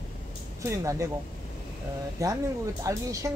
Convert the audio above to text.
추정도 안 되고, 대한민국의 딸기.